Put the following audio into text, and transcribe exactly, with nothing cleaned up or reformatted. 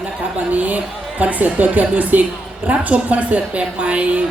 นะครับวันนี้คอนเสิร์ตโตเกียวมิวสิกรับชมคอนเสิร์ตแบบใหม่